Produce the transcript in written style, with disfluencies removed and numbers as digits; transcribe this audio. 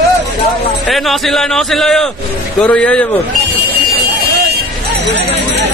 এ নসিলাই নসিলাই গরু ইয়ে যাবো।